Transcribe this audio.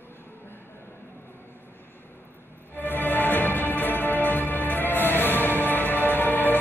(no speech)